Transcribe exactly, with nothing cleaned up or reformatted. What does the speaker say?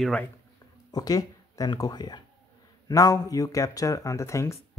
Right. Okay, then go here. Now you capture on the things.